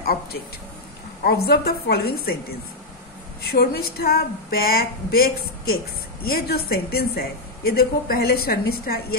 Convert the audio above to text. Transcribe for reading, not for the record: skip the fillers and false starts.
Object. Observe the following sentence. Sharmistha bakes cakes. ये जो sentence है ये देखो, पहले शर्मिष्ठा, ये।